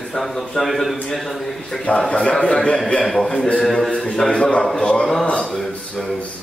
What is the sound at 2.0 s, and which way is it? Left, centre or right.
Speech, left.